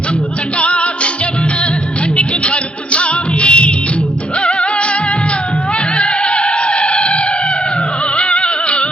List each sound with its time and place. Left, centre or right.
0.6 s music: left
2.1 s music: left
6.0 s music: left